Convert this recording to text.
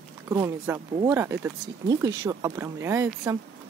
Кроме забора, этот цветник еще обрамляется.